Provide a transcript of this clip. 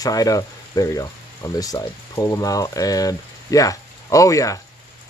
Try to, there we go, on this side. Pull them out, and yeah. Oh yeah.